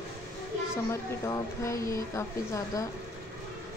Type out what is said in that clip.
Summer की top है ये, काफ़ी ज़्यादा।